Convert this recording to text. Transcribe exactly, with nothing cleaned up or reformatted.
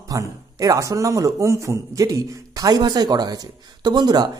Fun. এর আসল নাম হলো উমফুন, যেটি থাই ভাষায় করা হয়েছে। তো বন্ধুরা।